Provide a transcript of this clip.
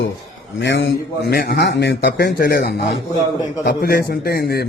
మేము తప్పేం చేయలేదన్నా. తప్పు చేసి ఉంటే ఇది.